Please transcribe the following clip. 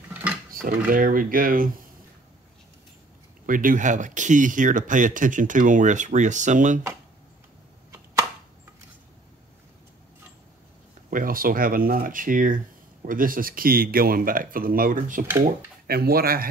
So there we go. We do have a key here to pay attention to when we're reassembling. We also have a notch here where this is key going back for the motor support. And what I